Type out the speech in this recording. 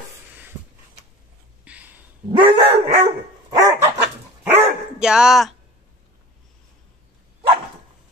Ya.